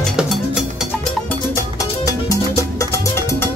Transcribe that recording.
(no speech)